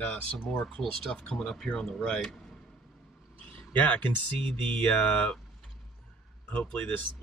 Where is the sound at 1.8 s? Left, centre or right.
Centre.